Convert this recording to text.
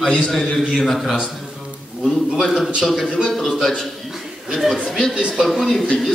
А если аллергия на красный? Бывает, когда человек одевает просто очки этого цвета и спокойненько ест.